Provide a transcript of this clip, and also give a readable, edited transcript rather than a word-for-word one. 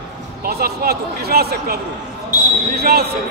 По захвату прижался к ковру. Прижался.